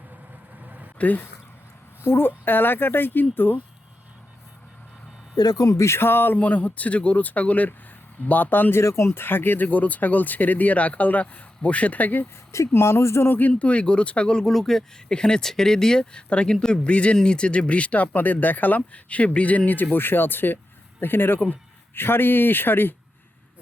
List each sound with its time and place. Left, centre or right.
0.6 s vehicle: right
0.9 s speech: left
2.0 s speech: left
5.4 s speech: left
8.8 s speech: left
9.0 s speech: left
12.7 s speech: left
13.6 s speech: left